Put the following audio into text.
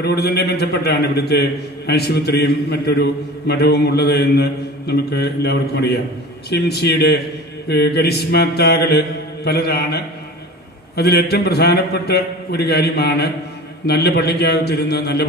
അവരോട് തന്നെ ബന്ധപ്പെട്ടാണ് ഇവിടുത്തെ ആശുപത്രിയും മറ്റൊരു മഠവും ഉള്ളത് എന്ന് നമുക്ക് എല്ലാവർക്കും അറിയാം. CMCയുടെ കരിസ്മാത്താകൾ പലതാണ്. അതിലേറ്റവും പ്രധാനപ്പെട്ട ഒരു കാര്യമാണ് നല്ല പള്ളിക്കകത്തിരുന്ന് നല്ല